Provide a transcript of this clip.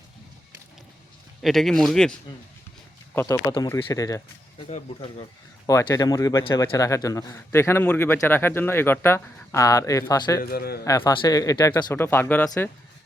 এটা কি মুরগির? কত কত মুরগি সেটা? এটা এটা বুঠার ঘর। ও আচ্ছা, এটা মুরগির বাচ্চা বাচ্চা রাখার জন্য। তো এখানে মুরগি বাচ্চা রাখার জন্য এই ঘরটা, আর এই পাশে এটা একটা ছোট পাকঘর আছে।